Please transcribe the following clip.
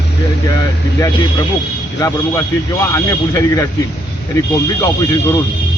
जिल्ह्याचे प्रमुख, जिल्हा प्रमुख असतील किंवा अन्य पोलीस अधिकारी असतील, त्यांनी कोम्बिंग ऑपरेशन करून.